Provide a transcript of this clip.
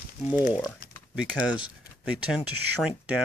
more because they tend to shrink down.